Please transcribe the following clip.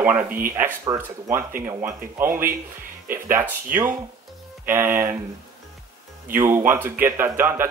Want to be experts at one thing and one thing only. If that's you and you want to get that done,